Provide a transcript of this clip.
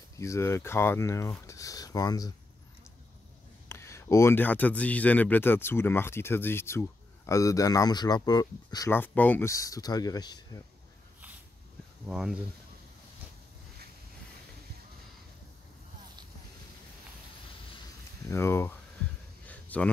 Diese Karten, ja, das ist Wahnsinn. Und der hat tatsächlich seine Blätter zu, der macht die tatsächlich zu. Also der Name Schlafbaum ist total gerecht. Ja. Wahnsinn. Ja. Sonne.